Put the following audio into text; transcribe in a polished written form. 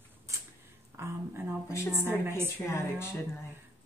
And I'll bring that in our next video. Patriotic, shouldn't I?